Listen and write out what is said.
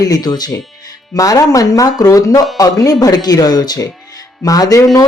લીધો છે. મારા મનમાં ક્રોધનો અગ્નિ ભડકી રહ્યો છે. મહાદેવનો.